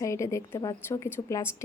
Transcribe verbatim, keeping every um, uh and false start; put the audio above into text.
সাইডে দেখতে পাচ্ছ কিছু প্লাস্টিক।